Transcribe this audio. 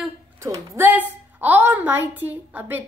To this almighty ability.